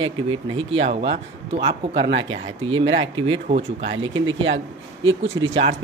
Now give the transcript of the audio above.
Activate नहीं किया होगा तो आपको करना क्या है। तो ये मेरा एक्टिवेट हो चुका है, लेकिन देखिए ये कुछ रिचार्ज।